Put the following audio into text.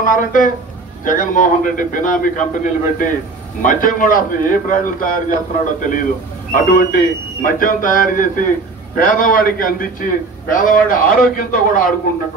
ఉన్నారంటే జగన్మోహన్ రెడ్డి బినామీ కంపెనీలు పెట్టి మద్యం కూడా అసలు ఏ బ్రాండ్లు తయారు చేస్తున్నాడో తెలియదు. అటువంటి మద్యం తయారు చేసి పేదవాడికి అందించి పేదవాడి ఆరోగ్యంతో కూడా ఆడుకుంటున్నటువంటి.